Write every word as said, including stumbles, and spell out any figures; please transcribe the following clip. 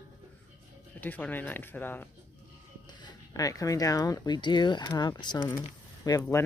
fifty-four ninety-nine for that. All right, coming down, we do have some, we have